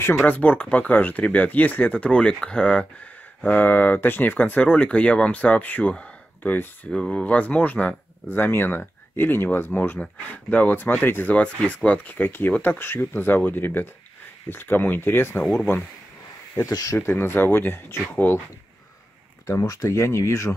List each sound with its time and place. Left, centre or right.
0.0 s speech: left
6.9 s speech: centre; by 15.4 s left
16.7 s speech: left
17.1 s speech: left
19.4 s speech: left